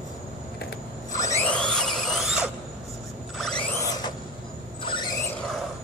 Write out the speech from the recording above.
(no speech)